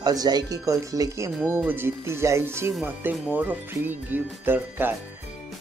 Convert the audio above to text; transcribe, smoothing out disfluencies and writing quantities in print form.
ଆଉ ଯାଇକି କହିଥିଲେ କି ମୁଁ ଜିତି ଯାଇଛି, ମୋତେ ମୋର ଫ୍ରି ଗିଫ୍ଟ ଦରକାର।